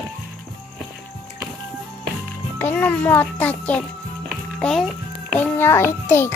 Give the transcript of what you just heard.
Peb noj hmo tag ces peb nyob ib teg.